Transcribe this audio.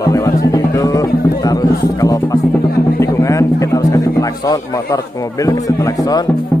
Lewat sini itu kita harus, kalau pas tikungan kita harus kasih klakson, motor mobil kasih klakson.